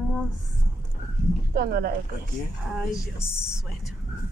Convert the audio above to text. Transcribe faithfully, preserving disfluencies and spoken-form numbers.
Tono la Aquí. Ay, Dios, bueno.